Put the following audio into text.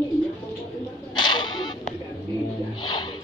Ini.